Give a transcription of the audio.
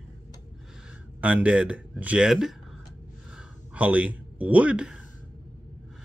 Undead Jed, Hollywood.